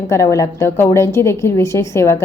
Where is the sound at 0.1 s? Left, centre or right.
Centre.